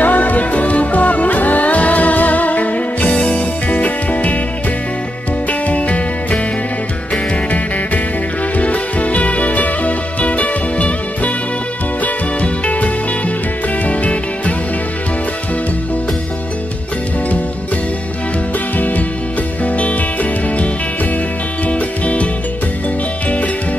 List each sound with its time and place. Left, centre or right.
0.0 s music: left
3.1 s music: left
5.5 s music: left
8.5 s music: left
18.8 s music: left